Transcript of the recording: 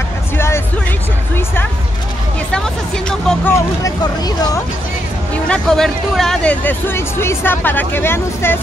Ciudad de Zúrich, en Suiza, y estamos haciendo un poco un recorrido y una cobertura desde Zúrich, Suiza, para que vean ustedes.